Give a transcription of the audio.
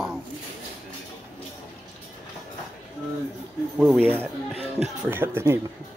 Where are we at? I forgot the name.